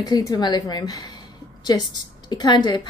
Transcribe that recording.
I cleaned through my living room, just it kind of